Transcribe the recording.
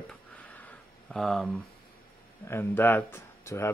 And that to have.